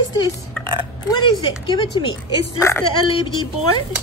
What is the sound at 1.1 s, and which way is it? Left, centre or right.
Speech, centre.